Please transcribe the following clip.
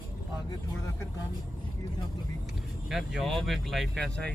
आगे थोड़ा सा फिर काम शकील साहब का भी। यार जॉब एक लाइफ का ऐसा।